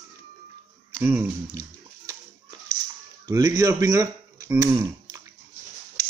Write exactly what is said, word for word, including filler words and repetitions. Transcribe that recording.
Mm. To lick your finger. Mm.